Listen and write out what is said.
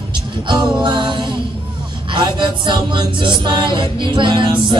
Oh, I got someone to smile at me when I'm sad.